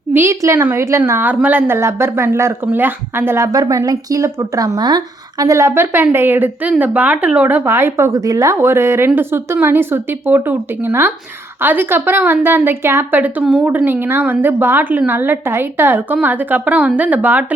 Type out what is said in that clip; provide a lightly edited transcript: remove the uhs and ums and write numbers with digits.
நம்ம வீட்டில் நார்மலாக இந்த லப்பர் பேண்ட்லாம் இருக்கும் இல்லையா, அந்த லப்பர் பேண்ட்லாம் கீழே போட்டுறாமல் அந்த லப்பர் பேண்டை எடுத்து இந்த பாட்டிலோட வாய்ப்பகுதியில் ஒரு 2 சுற்று மணி சுற்றி போட்டு விட்டிங்கன்னா அதுக்கப்புறம் வந்து அந்த கேப் எடுத்து மூடுனீங்கன்னா வந்து பாட்டில் நல்லா டைட்டாக இருக்கும். அதுக்கப்புறம் வந்து அந்த பாட்டில்.